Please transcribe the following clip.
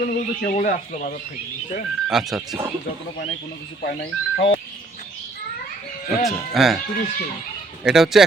গরু তো কেবলে আসলো বাজার থেকে, বুঝছেন? আচ্ছা আচ্ছা। যত্ন পায় নাই, কোনো কিছু পায় নাই, খাওয়া। আচ্ছা, হ্যাঁ। 30 কেজি। এটা হচ্ছে।